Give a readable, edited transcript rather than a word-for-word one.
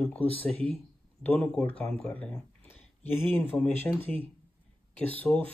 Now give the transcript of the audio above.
बिल्कुल सही दोनों कोड काम कर रहे हैं। यही इन्फॉर्मेशन थी कि 100।